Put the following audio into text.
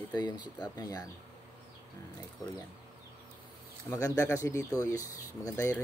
Ito yung setup niya yan. Ay Korean. Ang maganda kasi dito is maganda.